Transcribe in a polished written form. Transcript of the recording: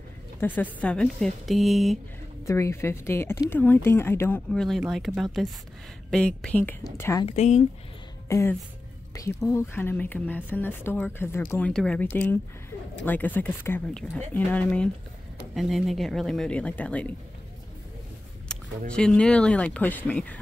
This is $7.50, $3.50. I think the only thing I don't really like about this big pink tag thing is people kind of make a mess in the store because they're going through everything. Like it's like a scavenger hunt, you know what I mean? And then they get really moody, like that lady. She nearly like pushed me.